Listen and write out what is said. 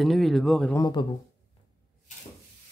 Nœuds et le bord est vraiment pas beau.